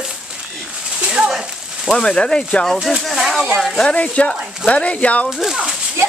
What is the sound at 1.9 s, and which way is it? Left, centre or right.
Speech, centre.